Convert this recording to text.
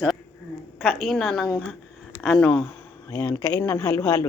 Kainan ng ano, ayan, kainan halo-halo.